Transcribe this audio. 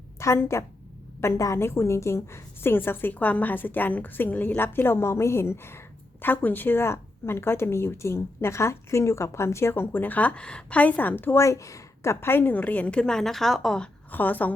ท่านจะ บันดาลให้คุณจริง ๆ สิ่งศักดิ์สิทธิ์ความมหัศจรรย์ สิ่งลี้ลับที่เรามองไม่เห็น ถ้าคุณเชื่อมันก็จะมีอยู่จริงนะคะ ขึ้นอยู่กับความเชื่อของคุณนะคะไพ่สามถ้วยกับไพ่หนึ่งเหรียญขึ้นมานะคะอ๋อขอสอง